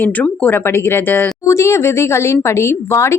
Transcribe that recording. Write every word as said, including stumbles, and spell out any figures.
என்றும் கூறப்படுகிறது. புதிய விதிகளின்படி வாடி.